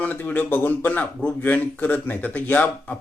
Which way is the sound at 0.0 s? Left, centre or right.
Left.